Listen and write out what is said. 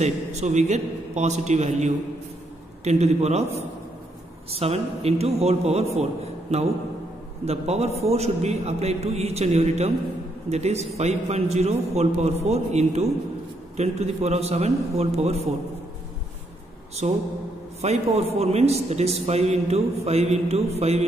So we get positive value 10 to the power of 7 into whole power 4. Now the power 4 should be applied to each and every term, that is 5.0 whole power 4 into 10 to the power of 7 whole power 4. So 5 power 4 means that is 5 into 5 into 5.